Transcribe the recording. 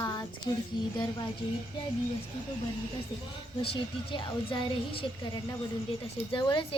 काच, खिडकी, दरवाजे इत्यादी वस्तू तो बनवत असे व शेतीचे अवजारही शेतकऱ्यांना बनवून देत असे. जवळच.